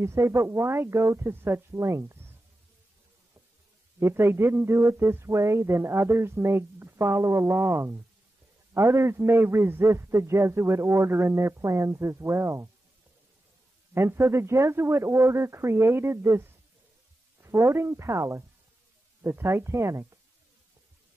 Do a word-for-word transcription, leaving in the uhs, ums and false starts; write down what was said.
You say, but why go to such lengths? If they didn't do it this way, then others may follow along. Others may resist the Jesuit order and their plans as well. And so the Jesuit order created this floating palace, the Titanic.